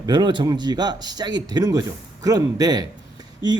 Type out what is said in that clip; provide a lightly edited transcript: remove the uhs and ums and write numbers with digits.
면허 정지가 시작이 되는 거죠. 그런데 이